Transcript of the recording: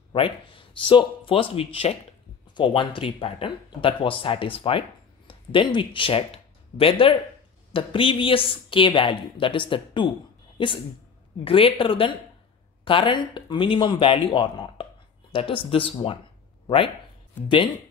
Right? So first we checked for 1-3 pattern that was satisfied. Then we checked whether the previous k value, that is the 2, is greater than current minimum value or not. That is this one, right? Then